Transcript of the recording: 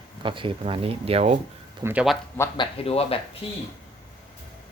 ก็คือประมาณนี้ เดี๋ยวผมจะวัดแบตให้ดูว่าแบตที่